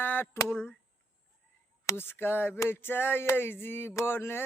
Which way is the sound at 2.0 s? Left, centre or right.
Left.